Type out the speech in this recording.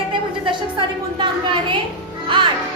म्हणजे दशक स्थानी कोणता अंक आहे? 8.